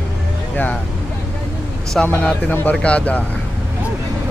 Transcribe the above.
Yan. Kasama natin ang barkada.